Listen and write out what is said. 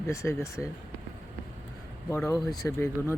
বেঁচে গেছে, বড়ও হয়েছে, বেগুনও।